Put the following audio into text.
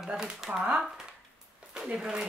Guardate qua, le proveremo.